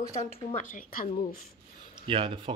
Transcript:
Goes down too much, I can't move. Yeah, the fork.